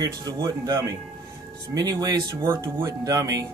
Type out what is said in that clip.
Here to the wooden dummy. There's many ways to work the wooden dummy.